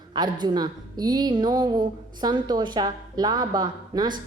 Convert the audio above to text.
ಅರ್ಜುನ, ಈ ನೋವು, ಸಂತೋಷ, ಲಾಭ, ನಷ್ಟ.